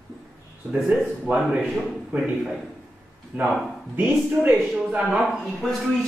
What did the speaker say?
So this is 1 ratio 25. Now these two ratios are not equals to each